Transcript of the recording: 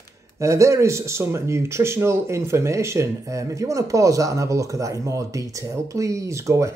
There is some nutritional information. If you want to pause that and have a look at that in more detail, please go ahead.